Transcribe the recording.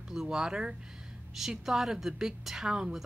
Blue water. She thought of the big town with